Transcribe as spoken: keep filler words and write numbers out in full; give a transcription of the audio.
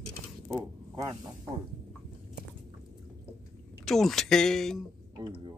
Oh, kan apa? Cunding. Oh iya.